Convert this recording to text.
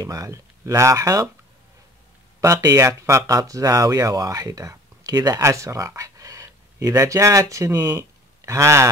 لاحظ بقيت فقط زاوية واحدة، كذا أسرع. إذا جاتني.